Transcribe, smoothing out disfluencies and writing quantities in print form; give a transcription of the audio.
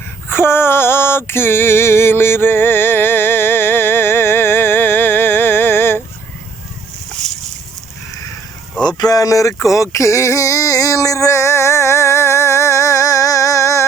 কোকিল রে, ও প্রাণের কোকিল রে।